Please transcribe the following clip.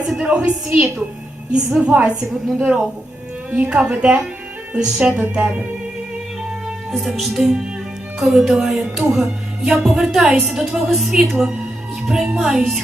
Дороги світу і зливаються в одну дорогу, яка веде лише до тебе. Завжди, коли долає туга, я повертаюся до твого світла і проймаюсь.